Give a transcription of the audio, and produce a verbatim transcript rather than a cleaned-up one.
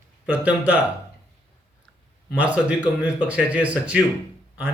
प्रथमतः मार्क्सवादी कम्युनिस्ट पक्षाचे सचिव.